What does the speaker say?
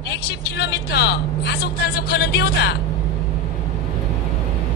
110km 과속 단속하는 데오다.